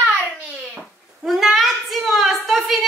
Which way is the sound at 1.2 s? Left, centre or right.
Centre.